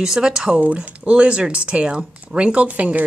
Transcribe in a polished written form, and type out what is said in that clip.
Use of a toad, lizard's tail, wrinkled fingers.